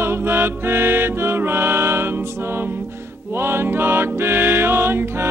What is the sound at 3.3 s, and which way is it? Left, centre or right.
Music, right.